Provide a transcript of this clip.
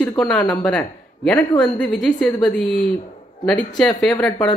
பிடிச்சிருக்கும்னு நான் நம்புகிறேன். எனக்கு வந்து விஜய் சேதுபதி நடித்த ஃபேவரட் படம்.